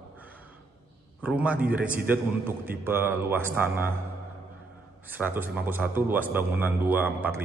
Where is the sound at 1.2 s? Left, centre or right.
Centre.